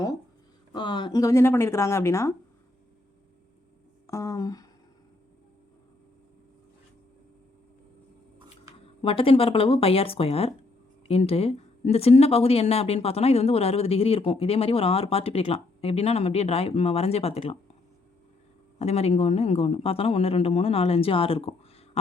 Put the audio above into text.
இங்கே வந்து என்ன பண்ணியிருக்கிறாங்க அப்படின்னா, வட்டத்தின் பரப்பளவு by R square into இந்த சின்ன பகுதி என்ன அப்படின்னு பார்த்தோம்னா இது வந்து ஒரு 60 டிகிரி இருக்கும். இதே மாதிரி ஒரு 6 பார்ட் பிரிக்கலாம். எப்படின்னா நம்ம அப்படியே வரைஞ்சே பார்த்துக்கலாம். அதே மாதிரி இங்கே ஒன்று, இங்கே ஒன்று பார்த்தோன்னா 1 2 3 4 5 6 இருக்கும்.